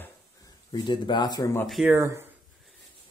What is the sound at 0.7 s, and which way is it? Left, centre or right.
Speech, left.